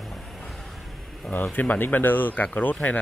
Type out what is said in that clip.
Phiên bản Xpander cả Cross hay là.